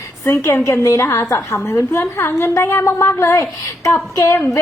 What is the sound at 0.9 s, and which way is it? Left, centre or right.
A woman's voice, left.